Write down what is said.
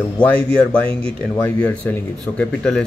Why we are buying it and why we are selling it. So capital.